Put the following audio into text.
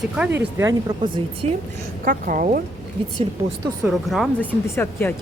Цікаві різдвяні пропозиції. Какао від Сільпо 140 грам за 75.